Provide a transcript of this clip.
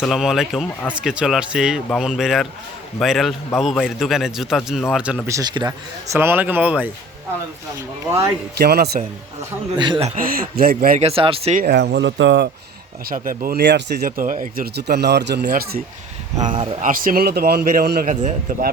আসসালামু আলাইকুম। আজকে চলে আসছি বামনবাড়িয়ার ভাইরাল বাবু ভাইয়ের দোকানে জুতা নেওয়ার জন্য বিশেষ করে। আসসালামু আলাইকুম বাবু ভাই, কেমন আছেন? আলহামদুলিল্লাহ। যাই ভাইয়ের কাছে আসছি, মূলত সাথে বউ নিয়ে আসছি, যত একজোড় জুতা নেওয়ার জন্য আসছি। আর আসছি মূলত বামনবাড়িয়া অন্য কাজে, তো।